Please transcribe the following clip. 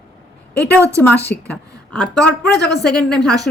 এটা হচ্ছে মার শিক্ষা। আর তারপরে যখন সেকেন্ড টাইম শাশুড়ি।